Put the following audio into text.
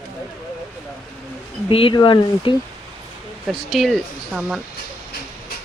బీరువా నుండి ఇక్కడ స్టీల్ సామాన్.